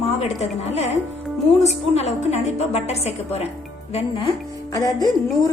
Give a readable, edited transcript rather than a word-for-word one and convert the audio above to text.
மாவு எடுத்ததுனால 3 ஸ்பூன் அளவுக்கு நான் இப்போ பட்டர் சேர்க்க போகிறேன். வெண்ணெய், அதாவது 100